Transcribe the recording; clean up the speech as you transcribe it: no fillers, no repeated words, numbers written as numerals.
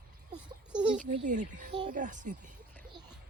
तीच नाही गेली ती. काय हसते ती.